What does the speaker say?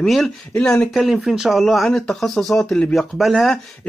جميل، اللي هنتكلم فيه إن شاء الله عن التخصصات اللي بيقبلها.